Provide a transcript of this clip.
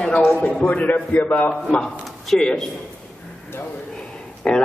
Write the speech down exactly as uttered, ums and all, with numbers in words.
Off and put it up here about my chest. And